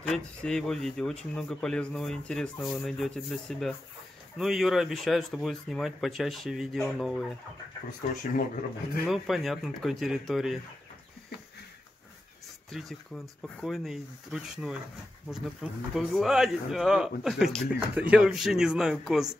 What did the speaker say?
Смотреть все его видео. Очень много полезного и интересного найдете для себя. Ну и Юра обещает, что будет снимать почаще видео новые. Просто очень много работы. Ну, понятно, такой территории. Смотрите, какой он спокойный и ручной. Можно прям погладить. Он тебя оближет. Я вообще не знаю коз.